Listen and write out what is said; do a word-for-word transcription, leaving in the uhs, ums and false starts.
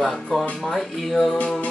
Và con mãi yêu.